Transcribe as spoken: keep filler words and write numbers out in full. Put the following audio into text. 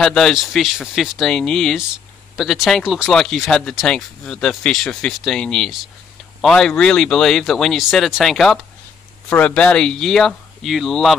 Had those fish for fifteen years, but the tank looks like you've had the tank, the fish for fifteen years. I really believe that when you set a tank up for about a year, you love